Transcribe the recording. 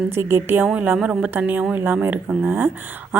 கெட்டியாகவும் இல்லாமல் ரொம்ப தண்ணியாகவும் இல்லாமல் இருக்குங்க.